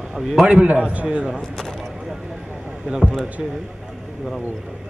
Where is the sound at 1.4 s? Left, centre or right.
Centre.